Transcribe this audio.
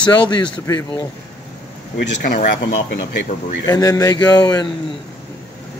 Sell these to people. We just kind of wrap them up in a paper burrito. And then they go and